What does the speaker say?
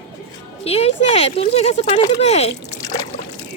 কি হয়েছে? তুলসী গাছে পানি দেবে?